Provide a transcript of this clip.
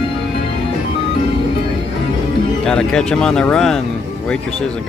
Gotta catch them on the run. Waitresses and